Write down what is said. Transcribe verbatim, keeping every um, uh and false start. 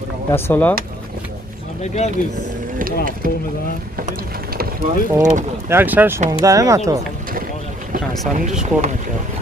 Як сола? Хоб, як шаш шонздаҳ мотор. Санҷиш кор мекард.